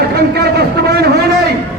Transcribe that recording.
আকাঙ্ক্ষার বাস্তবায়ন হয় নাই।